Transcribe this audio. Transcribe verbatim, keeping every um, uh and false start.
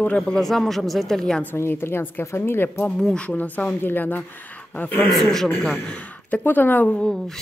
Которая была замужем за итальянцем. У нее итальянская фамилия по мужу. На самом деле она француженка. Так вот, она.